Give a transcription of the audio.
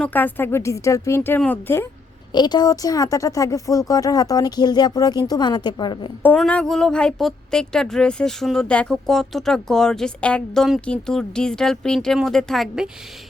কাজ থাকবে ডিজিটাল প্রিন্টের মধ্যে। এইটা হচ্ছে হাতাটা থাকবে ফুল কোয়ার্টার হাতা, অনেক হেলদি আপুরা কিন্তু বানাতে পারবে। ওড়নাগুলো ভাই প্রত্যেকটা ড্রেসের সুন্দর, দেখো কতটা গর্জিয়াস, একদম কিন্তু ডিজিটাল প্রিন্টের মধ্যে থাকবে।